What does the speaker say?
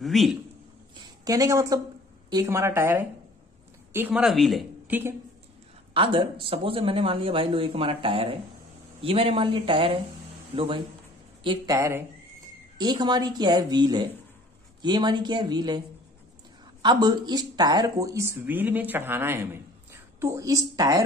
Wheel. कहने का मतलब एक हमारा टायर है, एक हमारा व्हील है, ठीक है। अगर सपोज मैंने मान लिया भाई लो एक हमारा टायर है, ये मैंने मान लिया टायर है, लो भाई एक टायर है, एक हमारी क्या है व्हील है, ये हमारी क्या है व्हील है। अब इस टायर को इस व्हील में चढ़ाना है हमें, तो इस टायर।